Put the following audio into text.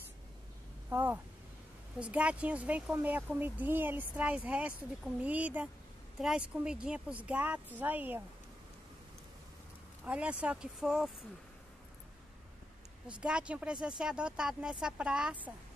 Ó, os gatinhos vêm comer a comidinha, eles trazem resto de comida, traz comidinha pros gatos, aí, ó. Olha só que fofo. Os gatinhos precisam ser adotados nessa praça.